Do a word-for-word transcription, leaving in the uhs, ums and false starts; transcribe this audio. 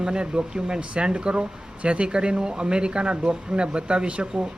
મને document send કરો, જેથી કરીને હું અમેરિકાના ડૉક્ટરને બતાવી શકું.